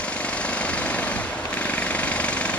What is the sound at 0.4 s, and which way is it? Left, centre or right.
Jackhammer, left.